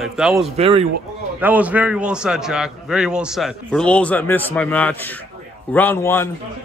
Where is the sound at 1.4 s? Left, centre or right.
Centre.